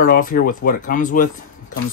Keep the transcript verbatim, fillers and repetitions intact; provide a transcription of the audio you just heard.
Start off here with what it comes with. It comes